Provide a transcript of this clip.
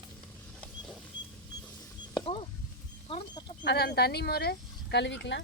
அது அந்த தண்ணி மோர் கழுவிக்கலாம்.